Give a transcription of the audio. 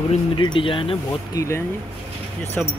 Design है, बहुत कीले हैं ये सब।